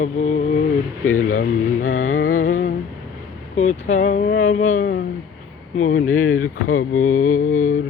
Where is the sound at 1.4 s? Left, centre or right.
Left.